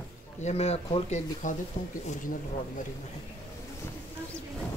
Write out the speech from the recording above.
ये मैं खोल के एक दिखा देता हूँ कि ओरिजिनल रोज़मेरी में है।